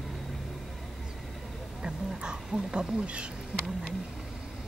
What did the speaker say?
Там было вон побольше, вон они.